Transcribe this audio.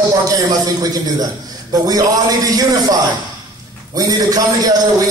Up our game, I think we can do that. But we all need to unify. We need to come together. We